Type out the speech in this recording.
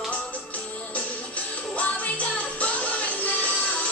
Why we gotta fall for it now?